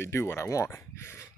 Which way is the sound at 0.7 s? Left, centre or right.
Left.